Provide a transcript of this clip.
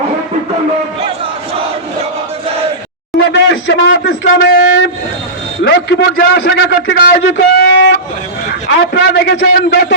বাংলাদেশ জামায়াতে ইসলামী লক্ষ্মীপুর জেলা শাখা কর্তৃক আয়োজিত, আপনারা দেখেছেন গত